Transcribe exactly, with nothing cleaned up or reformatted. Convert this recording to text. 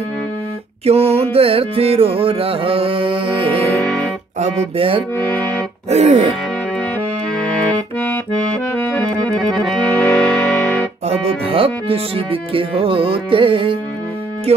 क्यों व्यर्थ रो रहा है। अब व्यर्थ अब भक्त शिव के होते। क्यों।